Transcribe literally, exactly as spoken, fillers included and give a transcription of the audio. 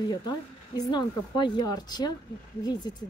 Цвета. Изнанка поярче, видите.